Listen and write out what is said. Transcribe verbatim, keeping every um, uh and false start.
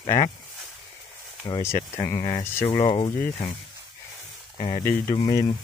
Đáp rồi xịt thằng Solo với thằng à, Didumin.